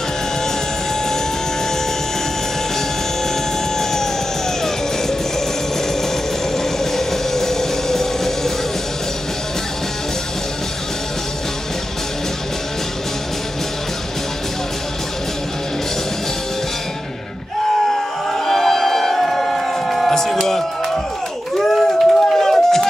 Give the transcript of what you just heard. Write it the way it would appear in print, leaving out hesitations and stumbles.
Спасибо.